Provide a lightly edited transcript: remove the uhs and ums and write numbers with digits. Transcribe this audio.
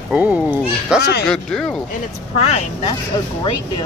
Ooh, that's a good deal. And it's Prime. That's a great deal.